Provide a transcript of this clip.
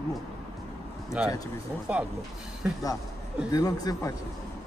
Loc. De ceea ce vrei să faci. Nu Fac loc. Da, deloc se face.